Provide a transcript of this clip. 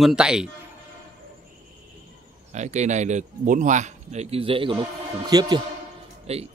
Ngón tay. Đấy, cây này được 4 hoa. Đấy, cái rễ của nó khủng khiếp chưa. Đấy.